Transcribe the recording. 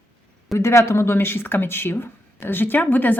В дев'ятому домі шістка мечів. Життя буде.